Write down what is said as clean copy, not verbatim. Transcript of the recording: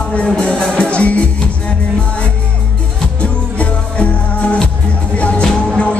Refugees and in my do your if you don't know.